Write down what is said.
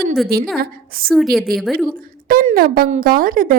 ಒಂದು ದಿನ ಸೂರ್ಯದೇವರು ತನ್ನ ಬಂಗಾರದ